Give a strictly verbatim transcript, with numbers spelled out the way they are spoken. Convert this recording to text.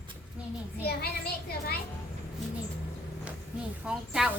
นี่นี่ เสือไพ่นะเมฆเสือไพ่ นี่นี่นี่ของเจ้า